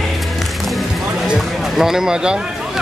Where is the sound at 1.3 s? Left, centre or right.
Centre.